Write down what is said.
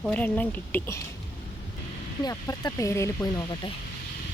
ഒരെണ്ണം കിട്ടി. ഇനി അപ്പുറത്തെ പേരയിൽ പോയി നോക്കട്ടെ.